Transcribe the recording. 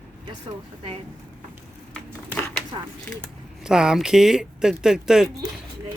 จะโซสแตนสามขีด สามคีตึกตึกตึก เลย